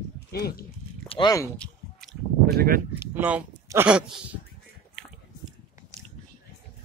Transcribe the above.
Was it good? No.